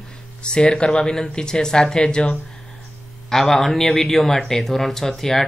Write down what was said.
Share કરવા વિનંતી છે. સાથે જ આવા અન્ય વિડીયો માટે ધોરણ 6 થી 8.